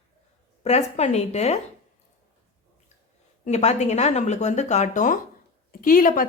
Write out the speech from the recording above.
Press பண்ணிவிட்டு இங்கே பார்த்தீங்கன்னா நம்மளுக்கு வந்து காட்டும். கீழே.